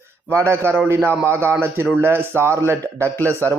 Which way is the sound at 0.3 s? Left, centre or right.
Right.